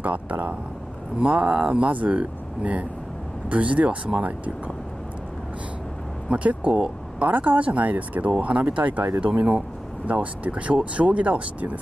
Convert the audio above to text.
かあったら、まあまずね、無事では済まないっていうか、まあ、結構荒川じゃないですけど、花火大会でドミノ倒しっていうか、将棋倒しっていうんです。